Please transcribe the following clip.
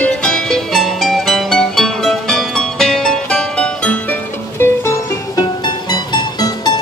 (no speech)